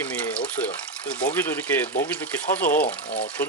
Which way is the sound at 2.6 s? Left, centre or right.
Left.